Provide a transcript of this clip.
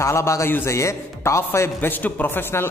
చాలా బాగా యూజ్ అయ్యే top 5 best professional.